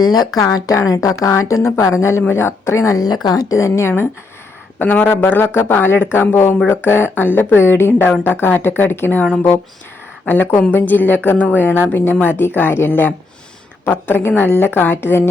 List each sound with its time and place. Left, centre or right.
0.0 s speech: left
0.3 s speech: centre
0.5 s a woman's voice: left
3.2 s speech: left
4.8 s speech: left
10.2 s speech: left